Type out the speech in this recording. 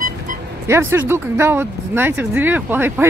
Я все жду, когда вот на этих деревьях.